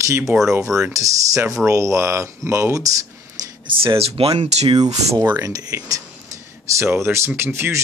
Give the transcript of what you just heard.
keyboard over into several modes. It says 1, 2, 4, and 8. So there's some confusion.